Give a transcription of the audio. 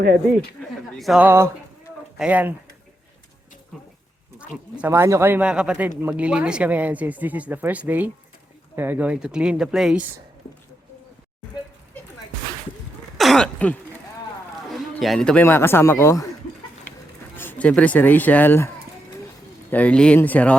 Heavy. So, ayan. Samahan nyo kami, mga kapatid. Maglilinis kami ngayon since this is the first day. We are going to clean the place. Yan, ito pa yung mga kasama ko. Siyempre si Rachel, si Arlene, si Ron.